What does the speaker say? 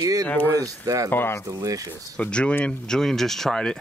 Boys, that looks delicious. So Julian just tried it.